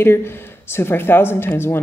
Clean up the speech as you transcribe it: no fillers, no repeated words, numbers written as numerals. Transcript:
So 5,000 times 1.